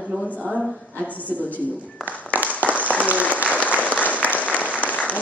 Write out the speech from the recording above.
Loans are accessible to you. So,